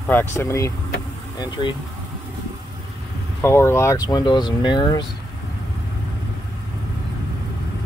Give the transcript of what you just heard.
Proximity entry. Power locks, windows and mirrors.